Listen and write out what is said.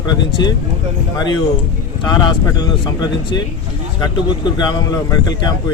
సంప్రదించి మరియు స్టార్ హాస్పిటల్ను సంప్రదించి గట్టుభూత్కూర్ గ్రామంలో మెడికల్ క్యాంపు